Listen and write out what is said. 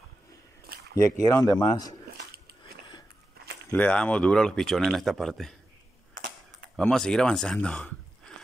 Y aquí era donde más le dábamos duro a los pichones en esta parte. Vamos a seguir avanzando.